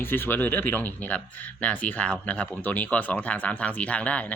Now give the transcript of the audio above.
สวยๆเลยเด้อพี่น้องนี่ครับหน้าสีขาวนะครับผมตัวนี้ก็ 2 ทาง 3 ทาง 4 ทางได้นะ